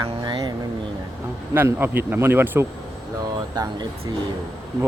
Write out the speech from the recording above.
ยังไง ไม่มีไง เอ้า นั่นออฟฟิศนะ มื้อนี้วันศุกร์ รอตังค์ FC อยู่